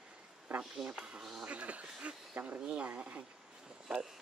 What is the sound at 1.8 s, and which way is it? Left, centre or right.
Speech, right.